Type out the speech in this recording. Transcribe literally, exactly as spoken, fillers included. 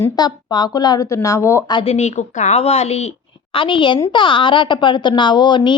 ఎంత పాకులాడుతున్నావో, అది నీకు కావాలి అని ఎంత ఆరాటపడుతున్నావో నీ.